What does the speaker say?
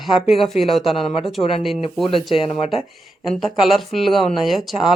హ్యాపీగా ఫీల్ అవుతాను అనమాట. చూడండి ఇన్ని పూలు వచ్చాయి అనమాట. ఎంత కలర్ఫుల్గా ఉన్నాయో. చాలా.